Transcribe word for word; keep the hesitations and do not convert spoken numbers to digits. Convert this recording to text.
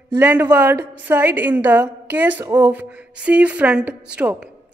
Landward side in the case of sea front stop.